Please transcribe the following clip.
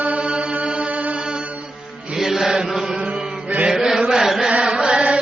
இளனும் வெறுவன.